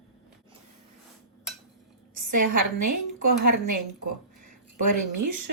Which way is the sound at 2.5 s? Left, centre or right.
Right.